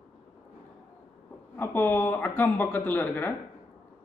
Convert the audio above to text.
அப்போது அக்கம் பக்கத்தில் இருக்கிற